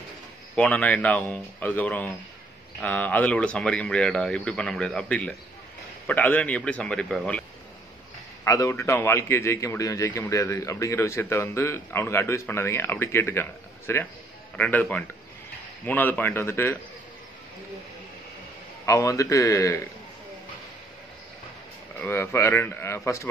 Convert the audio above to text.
போனோன்னா என்ன ஆகும், அதுக்கப்புறம் அதில் உள்ள சம்பாதிக்க முடியாடா, இப்படி பண்ண முடியாது, அப்படி இல்லை. பட் அதில் நீ எப்படி சம்பாதிப்ப? அதை விட்டுட்டு அவன் வாழ்க்கையை ஜெயிக்க முடியும் ஜெயிக்க முடியாது அப்படிங்கிற விஷயத்த வந்து அவனுக்கு அட்வைஸ் பண்ணாதீங்க, அப்படி கேட்டுக்காங்க. சரியா? ரெண்டாவது பாயிண்ட். மூணாவது பாயிண்ட் வந்துட்டு அவன் வந்துட்டு ஃபஸ்ட்.